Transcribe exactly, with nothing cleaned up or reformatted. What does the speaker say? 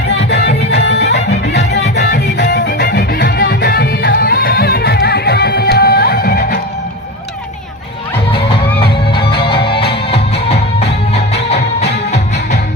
నగాదారిలో, నగాదారిలో, నగాదారిలో, నగాదారిలో.